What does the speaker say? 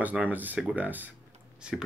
As normas de segurança. Se